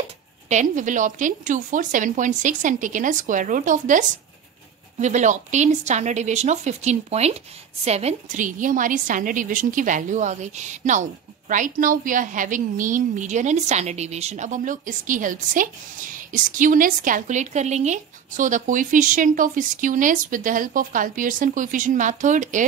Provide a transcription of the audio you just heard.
10, we will obtain 247.6 and taken a square root of this, we will obtain standard deviation of 15.73. ये हमारी standard deviation की value आ गई। Now right now we are having mean, median and standard deviation. अब हम लोग इसकी help से skewness calculate कर लेंगे। So the coefficient of skewness with the help of Karl Pearson coefficient method.